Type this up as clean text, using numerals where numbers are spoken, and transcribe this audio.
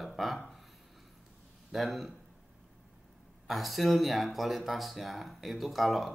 Apa, dan hasilnya, kualitasnya itu kalau